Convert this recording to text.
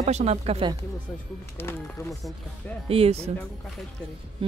Apaixonado por café. Aqui no Sam's Club tem promoção de café. Isso. Pega um café diferente.